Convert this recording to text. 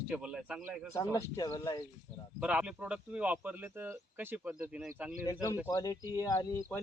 Stable आहे, चांगला आहे का? चांगला स्टेबल आहे सर आता. बरं, आपले प्रोडक्ट तुम्ही वापरले तर कशी पद्धतीने, चांगले एकदम result? Quality आणि.